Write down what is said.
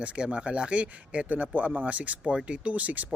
Kaya mga kalaki, eto na po ang mga 642, 6